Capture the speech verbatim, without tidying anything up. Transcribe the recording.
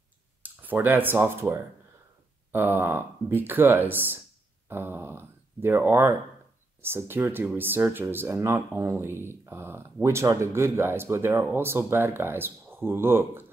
For that software, uh, because uh, there are security researchers, and not only uh, which are the good guys, but there are also bad guys who look.